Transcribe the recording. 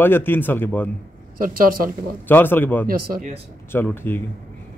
या 3 साल के बाद? सर, 4 साल के बाद। 4 साल के बाद? Yes sir. चलो ठीक है।